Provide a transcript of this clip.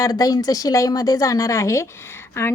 अर्धा इंच शिलाईमध्ये जाणार आहे. आणि